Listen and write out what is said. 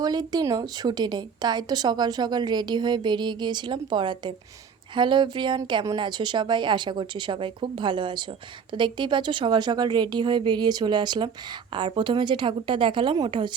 দীপাবলির দিনও ছুটি নেই, তাই তো সকাল সকাল রেডি হয়ে বেরিয়ে গিয়েছিলাম পড়াতে। হ্যালো এভরিওয়ান, কেমন আছো সবাই? আশা করছি সবাই খুব ভালো আছো। তো দেখতেই পাচ্ছ সকাল সকাল রেডি হয়ে বেরিয়ে চলে আসলাম। আর প্রথমে যে ঠাকুরটা দেখালাম ওটা হচ্ছে।